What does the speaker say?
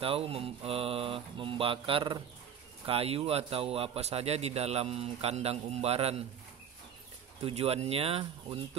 Atau membakar kayu atau apa saja di dalam kandang umbaran. Tujuannya untuk